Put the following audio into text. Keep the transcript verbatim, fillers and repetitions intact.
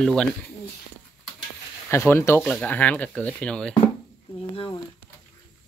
ล้วน ให้ฝนตกแล้วก็อาหารก็เกิดพี่น้องเอ้ย แมงเฮานะ